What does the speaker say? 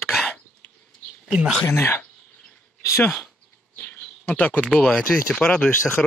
И нахрен ее. Все. Вот так вот бывает. Видите, порадуешься.